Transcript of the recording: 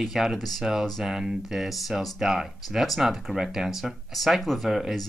Leak out of the cells and the cells die. So that's not the correct answer. Acyclovir is